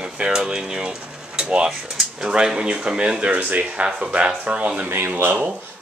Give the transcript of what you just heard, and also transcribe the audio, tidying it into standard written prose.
A fairly new washer. And right when you come in, there is a half a bathroom on the main level.